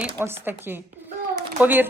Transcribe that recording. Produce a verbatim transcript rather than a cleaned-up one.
Ось такі. Повірте.